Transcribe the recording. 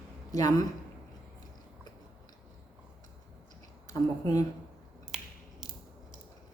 ยำ ตำบักหุ่ง